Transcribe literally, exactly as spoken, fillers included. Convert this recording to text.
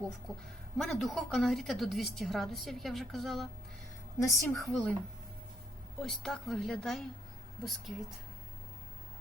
Духовку. У мене духовка нагріта до двохсот градусів, як я вже казала, на сім хвилин. Ось так виглядає бисквіт.